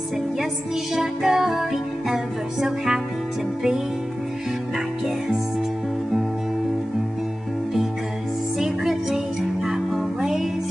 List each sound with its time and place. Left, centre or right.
0.9 s music: centre
8.5 s music: centre